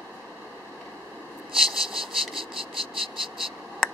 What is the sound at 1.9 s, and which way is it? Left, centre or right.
Insect, right.